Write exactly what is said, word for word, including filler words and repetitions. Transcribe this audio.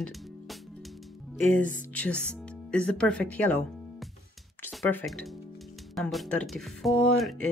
Is just is the perfect yellow, just perfect. Number thirty-four.